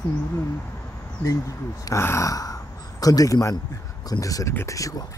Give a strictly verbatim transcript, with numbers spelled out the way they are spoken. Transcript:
국물은 남기고 있어요. 아, 건더기만 건져서 이렇게 드시고.